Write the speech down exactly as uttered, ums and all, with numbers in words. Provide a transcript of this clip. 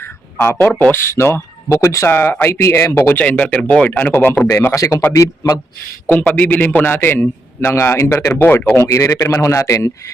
ah, purpose, no? Bukod sa I P M, bukod sa inverter board, ano pa ba ang problema? Kasi kung pabib mag, kung pabibilhin po natin ng ah, inverter board o kung i-repair man ho natin,